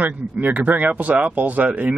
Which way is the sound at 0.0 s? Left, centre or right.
Right.